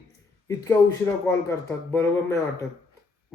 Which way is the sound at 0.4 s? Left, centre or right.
Centre.